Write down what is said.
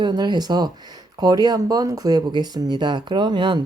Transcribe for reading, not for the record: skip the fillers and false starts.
표현을 해서 거리 한번 구해 보겠습니다. 그러면